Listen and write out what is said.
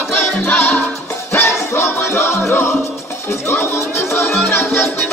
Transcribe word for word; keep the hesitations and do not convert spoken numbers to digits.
Perla, es como el oro, es como un tesoro grande.